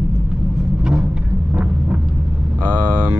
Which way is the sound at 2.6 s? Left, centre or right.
Right.